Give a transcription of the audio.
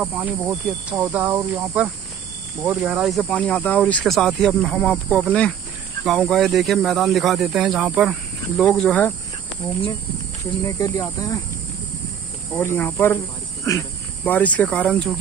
पानी बहुत ही अच्छा होता है और यहाँ पर बहुत गहराई से पानी आता है। और इसके साथ ही अब हम आपको अपने गांव का ये देखिए मैदान दिखा देते हैं, जहाँ पर लोग जो है घूमने फिरने के लिए आते हैं। और यहाँ पर बारिश के कारण चूँकि।